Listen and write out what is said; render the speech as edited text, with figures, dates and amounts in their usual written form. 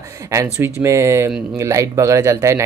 And switch में light वगैरह जलता है।